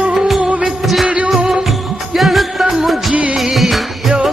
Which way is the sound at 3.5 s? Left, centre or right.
Centre.